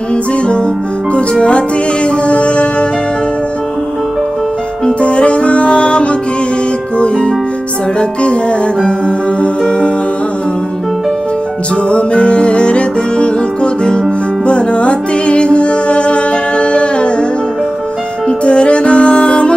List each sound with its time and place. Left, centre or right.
2.0 s music: left
5.0 s music: left
11.9 s music: left
14.4 s music: left
18.4 s music: left